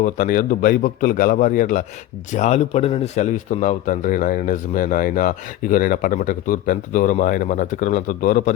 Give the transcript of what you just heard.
తన యందు భయభక్తులు గలవారి ఎడల జాలిపడినని సెలవిస్తున్నావు తండ్రి నాయన. నిజమే నాయన. ఇగో నేను పడమటకు తూర్పు ఎంత దూరం ఆయన మన అతిక్రమలంత దూరపరిచి.